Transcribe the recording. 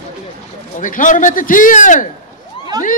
Og við klárum þetta í 10, 9.